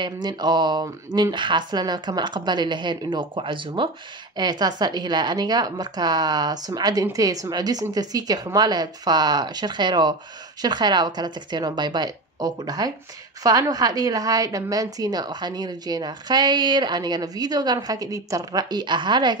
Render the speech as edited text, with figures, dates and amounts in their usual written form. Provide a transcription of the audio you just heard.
Nin oo nin xaaslana kama aqbali lahayn inuu ku casumo. Taasaa dhihi lahay aniga. Marka sumcadda intay sumcadiis intay sii kay xumaa lahayd, fa shir kheyr oo shir kheyraaba kala tagteen oo bye bye oo ku dhahay. Fa ani waxaa dhihi lahay dhammaantiina waxaan ii rajeynaa khayr. Anigana videogan waxaa ka dhiibta ra'yi ahaan.